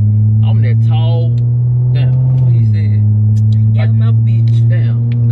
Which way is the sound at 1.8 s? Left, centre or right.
Centre.